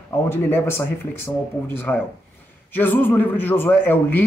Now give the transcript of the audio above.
onde ele leva essa reflexão ao povo de Israel. Jesus, no livro de Josué, é o líder.